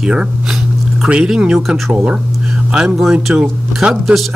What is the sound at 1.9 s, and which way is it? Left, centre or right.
Speech, right.